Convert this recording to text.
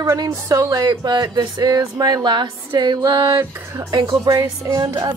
Running so late, but this is my last day look. Ankle brace and a